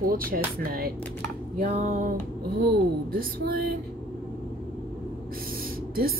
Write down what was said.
Cool Chestnut. Y'all, ooh, this one, this